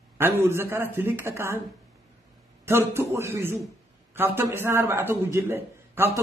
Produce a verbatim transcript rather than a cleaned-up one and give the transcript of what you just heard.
ኣሚን ወዲ ዘካርያስ ትሊቀ ካህን ተርትኡ ሒዙ ካብቶም ዕስራን ኣርባዕተን ጉጅለ ካብቶም።